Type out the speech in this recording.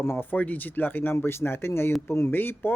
Mga 4-digit lucky numbers natin ngayon pong May 4.